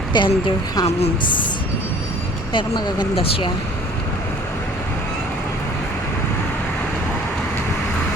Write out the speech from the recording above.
10 dirhams. Pero magaganda siya.